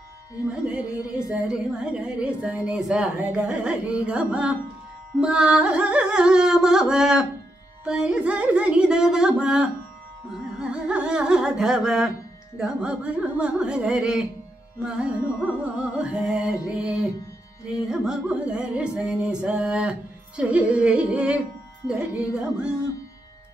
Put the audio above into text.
రి మ గ రి రి స రి మ గ రి స ని స గ రి గ మ మా మ వ ప రి స రి స ని the the మ మాధవ గ మ ప మ మ గ రి మనోహరి రి గ మ ప గ రి స ని స శ్రీ గ రి గ మ.